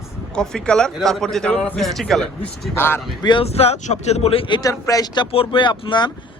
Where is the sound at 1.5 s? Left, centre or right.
Centre.